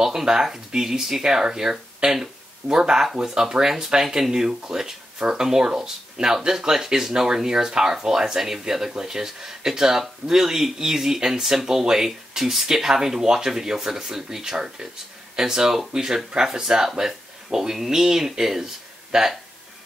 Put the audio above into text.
Welcome back, it's BDCKR here, and we're back with a brand spanking new glitch for Immortals. Now, this glitch is nowhere near as powerful as any of the other glitches. It's a really easy and simple way to skip having to watch a video for the free recharges. And so, we should preface that with what we mean is that